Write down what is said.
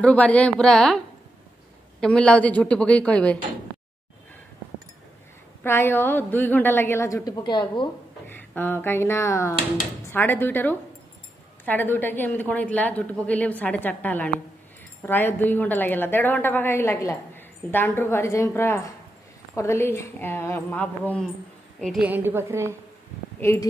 ବାରି ଯାଏଁ ପୁରା କେମିତି ଲାଗୁଛି ଝୋଟି ପକେଇକି କହିବେ। ପ୍ରାୟ 2 ଘଣ୍ଟା ଲାଗିଗଲା ଝୋଟି ପକେଇବାକୁ, କାହିଁକିନା 2:30ରୁ 2:30 କି ଏମିତି କ'ଣ ହେଇଥିଲା, ଝୋଟି ପକେଇଲେ 4:30 ହେଲାଣି। ପ୍ରାୟ 2 ଘଣ୍ଟା ଲାଗିଗଲା, ଦେଢ଼ ଘଣ୍ଟା ପାଖାପାଖି ଲାଗିଲା। ଦାଣ୍ଡରୁ ବାରି ଯାଇ ପୁରା କରିଦେଲି। ମା ରୁମ୍ ଏଇଠି ଏଣ୍ଡି ପାଖରେ ଏଇଠି।